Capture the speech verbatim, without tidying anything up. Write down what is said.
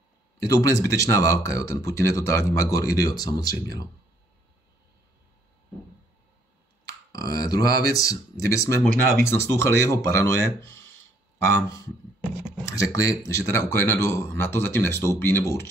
Je to úplně zbytečná válka, jo. Ten Putin je totální magor, idiot samozřejmě, no. A druhá věc, kdyby jsme možná víc naslouchali jeho paranoje a řekli, že teda Ukrajina do NATO zatím nevstoupí, nebo určitě.